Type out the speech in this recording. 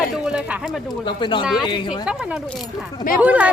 ดูเลยค่ะ ให้มาดู เราไปนอนดูเองใช่ไหม ต้องไปนอนดูเองค่ะ แม่พูดอะไร